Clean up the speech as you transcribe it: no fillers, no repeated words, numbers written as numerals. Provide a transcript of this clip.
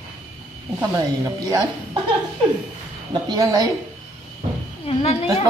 Unsa man yung napiang? Napiang na yun. Yan na yan.